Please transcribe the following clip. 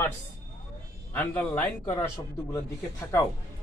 Underline করা শব্দগুলোর দিকে তাকাও।